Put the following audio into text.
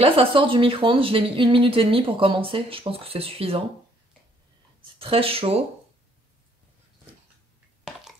Là, ça sort du micro-ondes. Je l'ai mis 1 minute et demie pour commencer. Je pense que c'est suffisant. C'est très chaud.